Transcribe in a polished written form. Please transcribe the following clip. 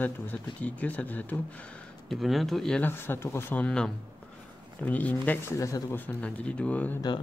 1, 1, 3, 1, 1. Dia punya tu ialah 106. Dia punya indeks ialah 106. Jadi 2 darab.